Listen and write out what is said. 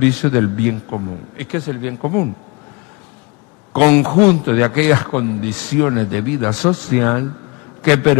Servicio del bien común. ¿Y qué es el bien común? Conjunto de aquellas condiciones de vida social que